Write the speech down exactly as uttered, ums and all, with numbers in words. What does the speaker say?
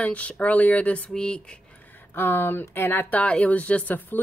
Earlier this week, um, and I thought it was just a flu.